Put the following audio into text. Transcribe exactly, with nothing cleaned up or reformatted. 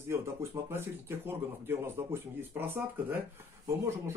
Сделать, допустим, относительно тех органов, где у нас, допустим, есть просадка, да, мы можем уже